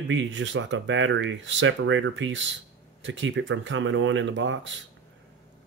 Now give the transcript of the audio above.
Be just like a battery separator piece to keep it from coming on in the box.